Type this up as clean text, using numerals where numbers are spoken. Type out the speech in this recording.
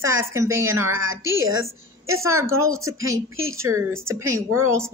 Besides conveying our ideas, it's our goal to paint pictures, to paint worlds.